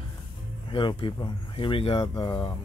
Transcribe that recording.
Hello people, here we got